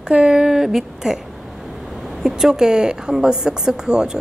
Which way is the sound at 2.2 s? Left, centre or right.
Centre.